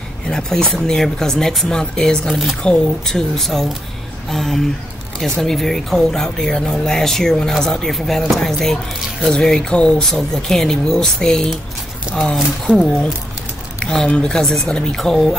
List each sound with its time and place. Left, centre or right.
0.3 s speech: centre
3.1 s speech: centre
10.0 s speech: centre
12.6 s speech: centre